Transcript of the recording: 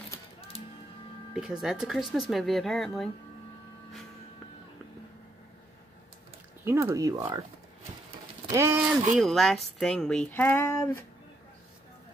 Because that's a Christmas movie, apparently. You know who you are. And the last thing we have.